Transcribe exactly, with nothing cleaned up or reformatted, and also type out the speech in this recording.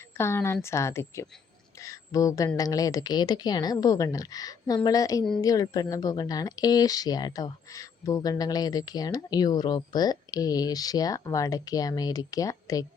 കാണാൻ സാധിക്കും. ഭൂഖണ്ഡങ്ങൾ ഏതൊക്കെ ഏതൊക്കെയാണ് ഭൂഖണ്ഡങ്ങൾ? നമ്മൾ ഇന്ത്യ ഉൾപ്പെടുന്ന ഭൂഖണ്ഡമാണ് ഏഷ്യ കേട്ടോ. ഭൂഖണ്ഡങ്ങൾ ഏതൊക്കെയാണ്? യൂറോപ്പ്, ഏഷ്യ, വടക്കേ അമേരിക്ക, തെക്കേ.